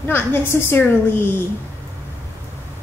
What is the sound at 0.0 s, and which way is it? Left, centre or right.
A woman's voice, left.